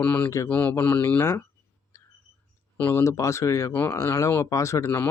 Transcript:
Open பண்ணி கேட்கும். Open பண்ணிங்கன்னா உங்களுக்கு வந்து பாஸ்வேர்டு கேட்கும். அதனால் உங்கள் பாஸ்வேர்டு நம்ம.